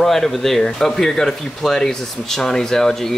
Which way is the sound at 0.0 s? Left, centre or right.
Centre.